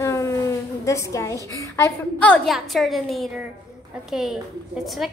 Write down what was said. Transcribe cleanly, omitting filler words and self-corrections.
This guy. Oh yeah, Turtonator. Okay, it's like.